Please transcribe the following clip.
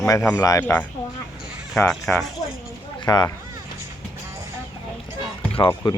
ไม่ทำลายป่ะ ค่ะค่ะ ค่ะ ขอบคุณ.